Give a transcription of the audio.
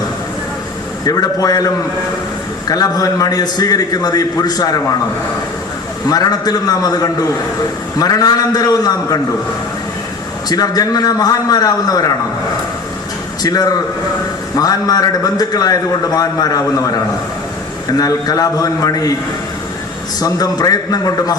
എവിടെ പോയാലും കലാഭവൻ മണിയെ സ്വീകരിക്കുന്നത് ഈ പുരുഷാരമാണ്. മരണത്തിലും നാം അത് കണ്ടു, മരണാനന്തരവും നാം കണ്ടു. ചിലർ ജന്മന മഹാന്മാരാവുന്നവരാണ്, ചിലർ മഹാന്മാരുടെ ബന്ധുക്കളായതുകൊണ്ട് മഹാന്മാരാവുന്നവരാണ്. എന്നാൽ കലാഭവൻ മണി സ്വന്തം പ്രയത്നം കൊണ്ട്.